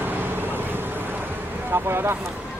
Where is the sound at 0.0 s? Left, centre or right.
Right.